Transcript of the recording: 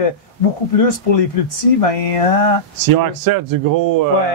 beaucoup plus pour les plus petits, ben. S'ils ont accès à du gros.